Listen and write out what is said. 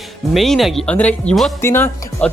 ಮೇಯ್ನಾಗಿ ಅಂದರೆ ಇವತ್ತಿನ.